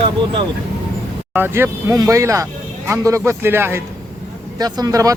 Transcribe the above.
राबवत आहोत. जे मुंबईला आंदोलक बसलेले आहेत त्या संदर्भात.